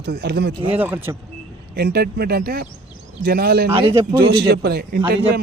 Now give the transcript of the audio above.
అర్థమవుతుంది. ఏదో ఒకటి చెప్పు. ఎంటర్టైన్మెంట్ అంటే జనాలని అది చెప్పు, ఇది చెప్పు. జోష్ చెప్పాలి. అది. ఎంటర్టైన్మెంట్.